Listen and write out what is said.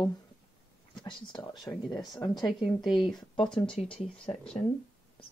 I should start showing you this. I'm taking the bottom two teeth section.